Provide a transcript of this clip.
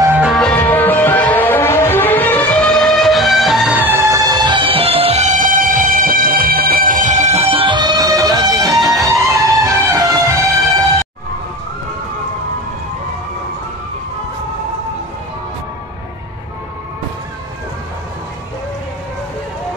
(no speech)